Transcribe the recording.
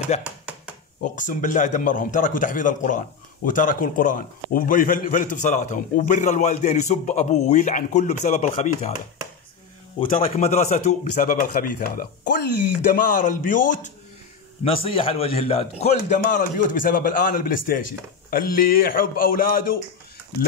ده اقسم بالله دمرهم، تركوا تحفيظ القرآن وتركوا القرآن وبيفلتوا في صلاتهم وبر الوالدين، يسب أبوه ويلعن كله بسبب الخبيث هذا، وترك مدرسته بسبب الخبيث هذا. كل دمار البيوت، نصيحة لوجه الله، كل دمار البيوت بسبب الآن البلاي ستيشن. اللي يحب أولاده.